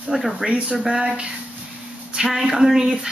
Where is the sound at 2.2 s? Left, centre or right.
Centre.